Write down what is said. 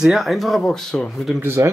Sehr einfache Box, so mit dem Design.